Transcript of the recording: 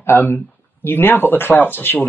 You've now got the clout to surely